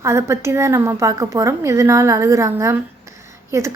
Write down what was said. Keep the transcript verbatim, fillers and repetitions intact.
அதை பற்றி தான் நம்ம பார்க்க போகிறோம். எதனால் அழுகுறாங்க, எதுக்கு.